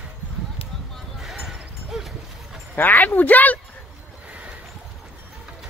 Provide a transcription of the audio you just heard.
काय उचल.